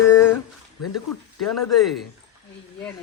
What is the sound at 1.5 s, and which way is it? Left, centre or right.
Speech, left.